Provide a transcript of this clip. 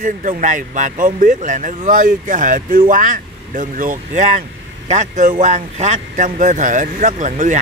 Sinh trùng này bà con biết là nó gây cho hệ tiêu hóa, đường ruột, gan, các cơ quan khác trong cơ thể rất là nguy hại.